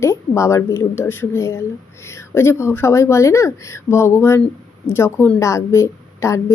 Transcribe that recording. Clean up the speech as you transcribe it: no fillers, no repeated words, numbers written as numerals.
বাবার বেলুড় দর্শন হয়ে গেল। ওই যে সবাই বলে না, ভগবান যখন ডাকবে টানবে।